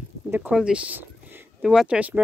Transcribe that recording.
They call this, the water is very